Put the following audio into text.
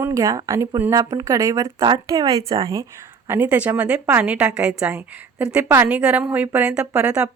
घ्या आणि पुन्हा आपण कढईवर ताट ठेवायचं आहे आणि त्याच्यामध्ये पाणी टाकायचं आहे. तर ते पाणी गरम होईपर्यंत परत.